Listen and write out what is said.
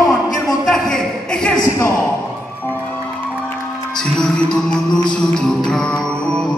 Y el montaje Ejército. Sigue aquí tomándose otro trago.